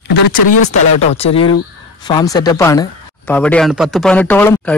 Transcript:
ഇതൊരു ചെറിയൊരു സ്ഥലം കേട്ടോ, ചെറിയൊരു ഫാം സെറ്റപ്പാണ്. അപ്പോൾ അവിടെയാണ് 10-18ഓളം.